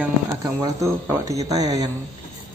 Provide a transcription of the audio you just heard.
Yang agak murah tuh kalau di kita ya yang